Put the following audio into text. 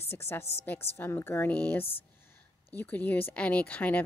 Success Mix from Gurney's. You could use any kind of